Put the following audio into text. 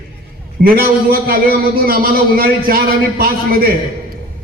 निरा उजवा कालव्यामधून आम्हाला उन्हाळी 4 आणि 5 मध्ये.